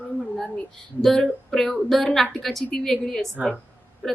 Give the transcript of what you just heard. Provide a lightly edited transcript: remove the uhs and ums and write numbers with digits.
मी म्हणणार नाही. दर प्रयोग, दर नाटकाची ती वेगळी असते.